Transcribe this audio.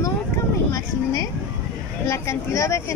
Nunca me imaginé la cantidad de gente.